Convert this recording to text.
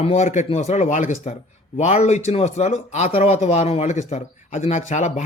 అమ్మవారు కట్టిన వస్త్రాలు వాళ్ళకి ఇస్తారు. వాళ్ళు ఇచ్చిన వస్త్రాలు ఆ తర్వాత వారం వాళ్ళకి ఇస్తారు. అది నాకు చాలా బాగా.